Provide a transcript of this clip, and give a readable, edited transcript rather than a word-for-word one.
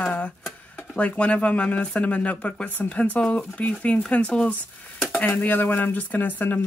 Like one of them, I'm going to send them a notebook with some pencil, bee themed pencils. And the other one, I'm just going to send them